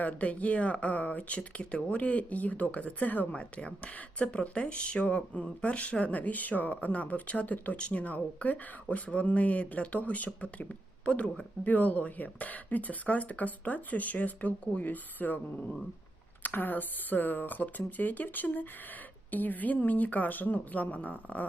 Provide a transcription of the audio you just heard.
Де є чіткі теорії і їх докази. Це геометрія. Це про те, що перше, навіщо нам вивчати точні науки, ось вони для того, щоб потрібні. По-друге, біологія. Дивіться, склалась така ситуація, що я спілкуюсь з хлопцем цієї дівчини, і він мені каже, ну, зламана.